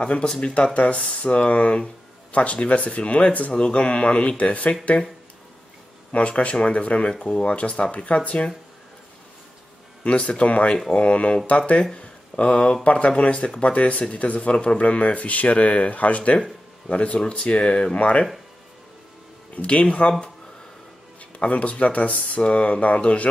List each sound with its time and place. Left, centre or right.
0.0 s speech: left
6.1 s speech: left
10.0 s speech: left
19.5 s speech: left
21.4 s speech: left